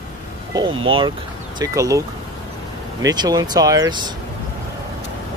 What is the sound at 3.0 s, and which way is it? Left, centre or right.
Speech, centre.